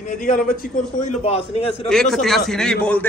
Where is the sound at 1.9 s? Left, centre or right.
Centre.